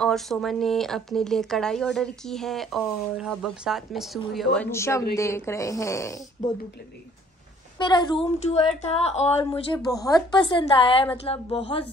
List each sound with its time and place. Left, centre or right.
0.0 s a woman's voice: centre
7.9 s speech: centre
9.8 s a woman's voice: centre